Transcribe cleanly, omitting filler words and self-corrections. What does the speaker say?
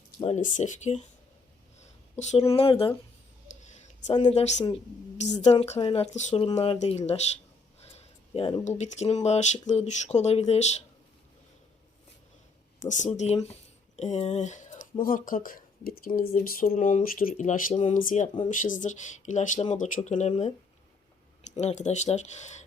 Maalesef ki o sorunlar da zannedersin bizden kaynaklı sorunlar değiller. Yani bu bitkinin bağışıklığı düşük olabilir. Nasıl diyeyim? Muhakkak bitkimizde bir sorun olmuştur. İlaçlamamızı yapmamışızdır. İlaçlama da çok önemli arkadaşlar.